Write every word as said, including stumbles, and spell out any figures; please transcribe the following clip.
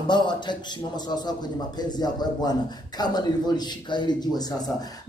Ambao hawataki kusimama sawasawa kwenye mapenzi yako, e Bwana, kama nilivyolishika hili jiwe sasa.